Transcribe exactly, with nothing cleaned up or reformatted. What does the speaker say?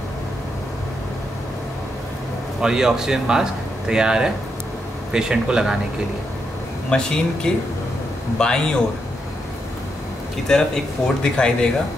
और ये oxygen mask तैयार है पेशेंट को लगाने के लिए। मशीन के बाईं ओर की तरफ एक पोर्ट दिखाई देगा।